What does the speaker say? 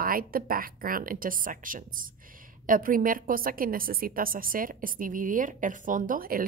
Divide the background into sections. La primera cosa que necesitas hacer es dividir el fondo, el